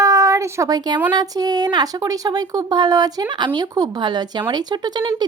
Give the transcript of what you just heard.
সবাই কেমন আছেন? আশা করি সবাই খুব ভালো আছেন। আমিও খুব ভালো আছি। আমার এই ছোট্ট চ্যানেলটি।